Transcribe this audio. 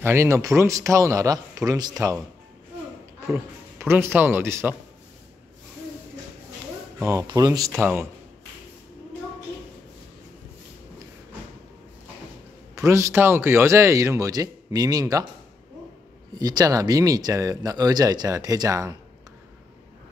아니, 너 브룸스타운 알아? 브룸스타운. 브룸스타운 어딨어? 어, 브룸스타운. 브룸스타운 그 여자의 이름 뭐지? 미미인가? 있잖아, 미미 있잖아. 나 여자 있잖아, 대장.